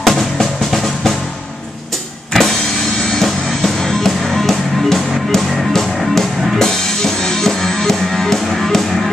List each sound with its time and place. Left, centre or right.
0.0 s music: centre
3.1 s music: centre